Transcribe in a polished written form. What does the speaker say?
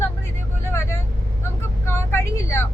നമ്മൾ ഇതേപോലെ വരാൻ നമുക്ക് കഴിയില്ല.